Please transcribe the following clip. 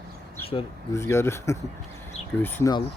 Kuşlar rüzgarı göğsüne alır.